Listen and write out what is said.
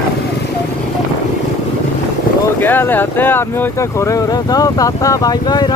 ও গেল হাতে, আমি ওইটা ঘৰে ঘৰে যাওঁ। Tata, bye bye.